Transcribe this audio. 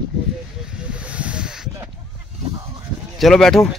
चलो बैठो।